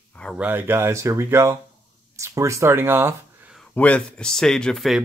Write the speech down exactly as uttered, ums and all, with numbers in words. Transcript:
All right, guys, here we go. We're starting off with Sage of Fable.